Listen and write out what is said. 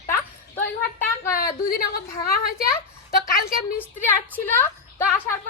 তো এই ঘরটা দুদিন আগত ভাঙা হয়েছে। তো কালকে মিস্ত্রি আসছিল, তো আসার পর।